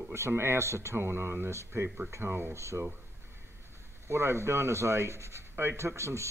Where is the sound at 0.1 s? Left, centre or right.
Right.